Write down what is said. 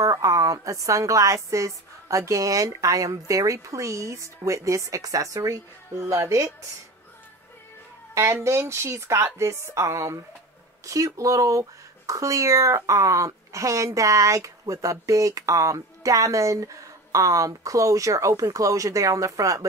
Sunglasses. Again, I am very pleased with this accessory. Love it. And then she's got this cute little clear handbag with a big diamond closure, open closure there on the front.